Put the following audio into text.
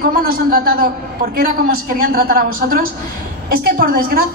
Cómo nos han tratado, porque era como os querían tratar a vosotros, es que por desgracia.